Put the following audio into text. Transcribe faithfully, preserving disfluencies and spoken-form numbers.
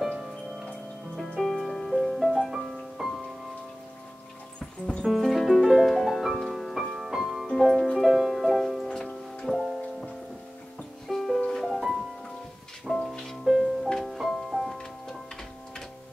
(no speech)